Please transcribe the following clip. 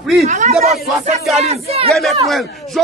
Li, m te ba w 60 galil, remèt mwen l.